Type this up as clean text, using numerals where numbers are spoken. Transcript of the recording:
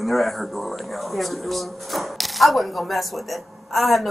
And they're at her door right now upstairs. I wasn't gonna mess with it. I don't have no.